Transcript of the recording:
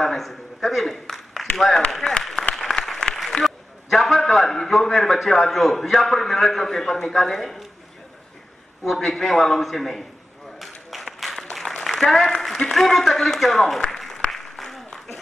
नहीं सकेंगे, कभी नहीं, सिवाय अल्लाह। जाफर कलादगी, जो मेरे बच्चे आज जो बीजापुर मिरर जो पेपर निकाले, वो बिकने वालों में से नहीं, चाहे कितनी भी तकलीफ क्यों ना हो।